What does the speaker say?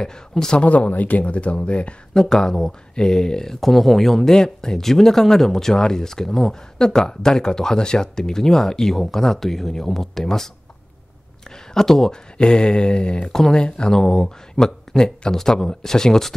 本当様々な意見が出たので、なんかこの本を読んで、自分で考えるのはもちろんありですけども、なんか誰かと話し合ってみるにはいい本かなというふうに思っています。あと、このね、今ね、多分写真が写って